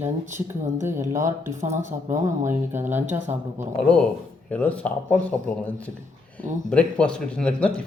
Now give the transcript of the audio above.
லஞ்சுக்கு வந்து எல்லோரும் டிஃபனாக சாப்பிடுவாங்க. நம்ம இன்றைக்கி அந்த லஞ்சாக சாப்பிட போகிறோம். ஹலோ, ஏதோ சாப்பாடு சாப்பிடுவாங்க லஞ்சுக்கு. பிரேக்ஃபாஸ்ட்டுக்கு டின்னருக்கு தான்.